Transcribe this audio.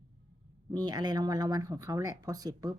มีอะไรรางวัลของเขาแหละ พอเสร็จปุ๊บ